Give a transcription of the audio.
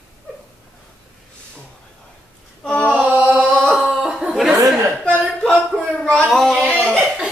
Oh my god. Oh. What is it? Buttered popcorn and rotten egg.